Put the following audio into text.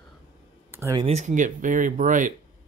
I mean, these can get very bright.